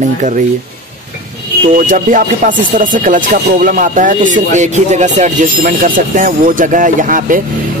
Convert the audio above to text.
नहीं कर रही है। तो जब भी आपके पास इस तरह से क्लच का प्रॉब्लम आता है तो सिर्फ एक ही जगह से एडजस्टमेंट कर सकते हैं, वो जगह है यहाँ पे।